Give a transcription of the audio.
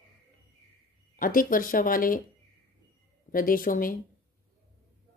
अधिक वर्षा वाले प्रदेशों में।